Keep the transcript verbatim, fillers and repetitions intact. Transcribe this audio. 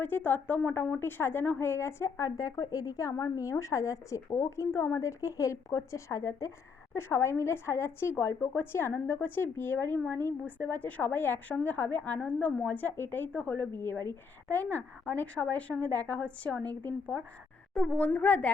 তত্ত্ব মোটামুটি সাজানো হয়ে গেছে। আর দেখো এদিকে আমার মেয়েও সাজাচ্ছে, ও কিন্তু আমাদেরকে হেল্প করছে সাজাতে। তো সবাই মিলে সাজাচ্ছি, গল্প করছি, আনন্দ করছি। বিয়েবাড়ি মানেই বুঝতে পারছো সবাই একসঙ্গে হবে, আনন্দ মজা, এটাই তো হলো বিয়েবাড়ি, তাই না? অনেক সবাইয়ের সঙ্গে দেখা হচ্ছে অনেক দিন পর। তো বন্ধুরা।